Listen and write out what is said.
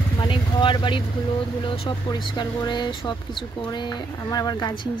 মানে ঘর বাড়ি ধুলো ধুলো সব পরিষ্কার করে সব কিছু করে আমার আবার গা ঝিনঝিন।